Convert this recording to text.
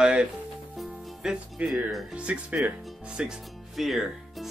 Fifth fear, sixth fear, sixth fear.